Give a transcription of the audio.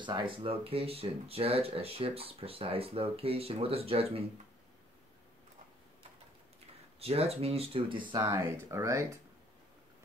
Precise location. Judge a ship's precise location. What does judge mean? Judge means to decide, all right?